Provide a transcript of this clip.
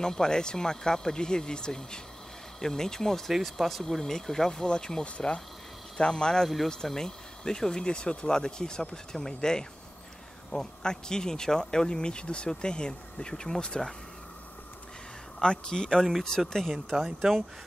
Não parece uma capa de revista, gente. Eu nem te mostrei o espaço gourmet, que eu já vou lá te mostrar, que tá maravilhoso também. Deixa eu vir desse outro lado aqui, só pra você ter uma ideia. Ó, aqui, gente, ó, é o limite do seu terreno. Deixa eu te mostrar. Aqui é o limite do seu terreno, tá? Então,